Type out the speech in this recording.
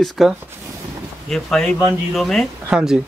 इसका ये 510 में। हाँ जी।